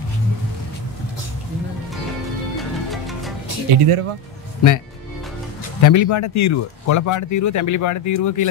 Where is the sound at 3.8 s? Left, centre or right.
Right.